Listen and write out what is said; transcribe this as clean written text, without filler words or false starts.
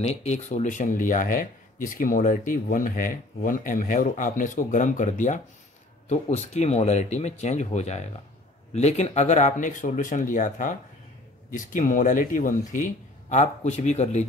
ने एक सॉल्यूशन लिया है जिसकी मोलरिटी 1 है, 1 m है, और आपने इसको गर्म कर दिया तो उसकी मोलरिटी में चेंज हो जाएगा। लेकिन अगर आपने एक सॉल्यूशन लिया था जिसकी मोलैलिटी 1 थी, आप कुछ भी कर लीजिए।